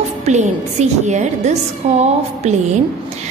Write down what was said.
Plane, see here, this half plane.